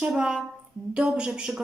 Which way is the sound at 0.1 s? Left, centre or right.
Centre.